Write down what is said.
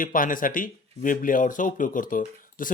पाहण्यासाठी वेब लेआउटचा उपयोग करतो. जसं.